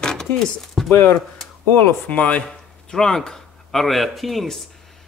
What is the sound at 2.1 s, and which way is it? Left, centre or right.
Speech, left.